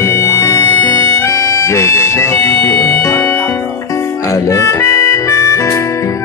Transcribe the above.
Dù sao đi nữa, I love.